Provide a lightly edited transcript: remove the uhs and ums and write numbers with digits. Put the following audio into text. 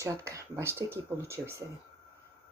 Дівчатка, бачите, який получився він.